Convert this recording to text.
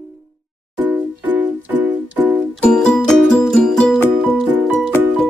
(no speech)